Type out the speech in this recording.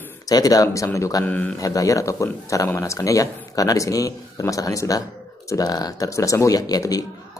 Saya tidak bisa menunjukkan hair dryer ataupun cara memanaskannya ya, karena di sini permasalahannya sudah sembuh ya, yaitu di.